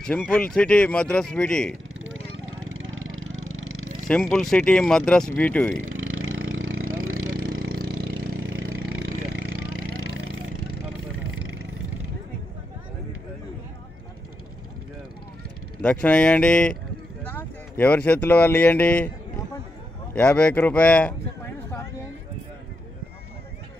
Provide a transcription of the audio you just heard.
Simple city Madras beauty, simple city Madras beauty. దక్షిణ ఇవ్వండి, ఎవరి చేతిలో వాళ్ళు ఇవ్వండి. 51 రూపాయ.